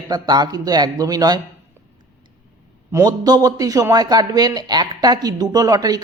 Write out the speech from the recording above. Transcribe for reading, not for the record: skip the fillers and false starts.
একটা, তা কিন্তু একদমই নয়। মধ্যবর্তী সময় কাটবেন, একটা কি দুটো লটারি।